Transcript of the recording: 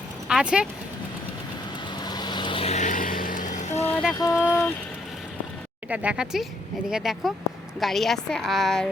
আছে। তো দেখো, এটা দেখাচ্ছি, এদিকে দেখো গাড়ি আসছে। আর।